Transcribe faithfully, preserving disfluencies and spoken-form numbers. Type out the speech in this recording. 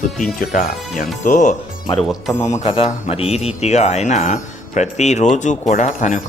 స్తుతించుట ఎంతో మరి ఉత్తమము కదా. మరి ఈ రీతిగా ఆయన ప్రతిరోజు కూడా తన యొక్క.